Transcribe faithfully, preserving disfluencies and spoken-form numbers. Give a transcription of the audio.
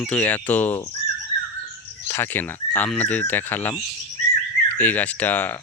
কিন্তু এত থাকে না। আপনাদের দেখালাম এই গাছটা।